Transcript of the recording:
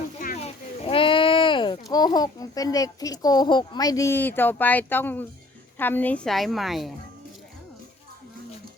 เออ โกหกเป็นเด็กที่โกหกไม่ดีต่อไปต้องทำนิสัยใหม่